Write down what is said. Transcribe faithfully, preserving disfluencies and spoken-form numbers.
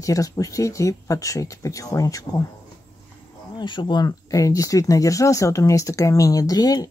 Распустить и подшить потихонечку. Ну и чтобы он действительно держался. Вот у меня есть такая мини-дрель.